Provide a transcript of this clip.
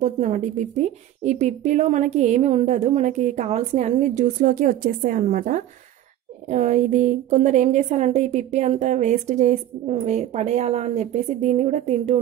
పోతుంది అన్నమాట ఈ పిప్పి. ఈ పిప్పిలో మనకి ఏమీ ఉండదు, మనకి కావాల్సిన అన్ని జ్యూస్లోకి వచ్చేస్తాయి అన్నమాట. ఇది కొందరు ఏం చేస్తారంటే ఈ పిప్పి అంతా వేస్ట్ చేసి పడేయాలా అని చెప్పేసి దీన్ని కూడా తింటూ.